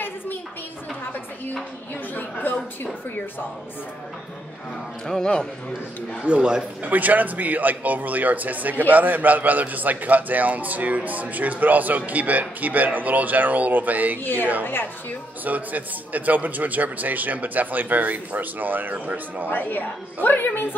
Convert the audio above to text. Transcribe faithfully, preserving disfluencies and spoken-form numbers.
Guys' main themes and topics that you usually go to for your songs? I don't know. Real life. We try not to be like overly artistic about it, and rather, rather just like cut down to, to some truths, but also keep it keep it a little general, a little vague. you know. Yeah, I got you. So it's it's it's open to interpretation, but definitely very personal and interpersonal. Uh, yeah. What are your main